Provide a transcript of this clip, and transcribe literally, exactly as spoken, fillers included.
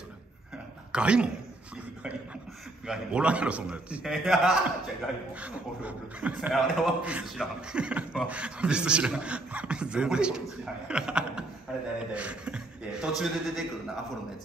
ガイモン？ガイモン。ガイモン。おらんやろそんなやつ。いやいや、じゃあガイモンおるおる。あれはワンピース知らん。ワンピース知らん。全然知らん。あれだあれだ。いや、途中で出てくるな、アフロのやつ。